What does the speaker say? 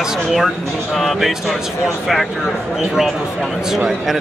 Award based on its form factor, overall performance. Right. And